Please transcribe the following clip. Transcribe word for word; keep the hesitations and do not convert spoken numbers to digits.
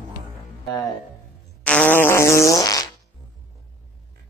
Uh.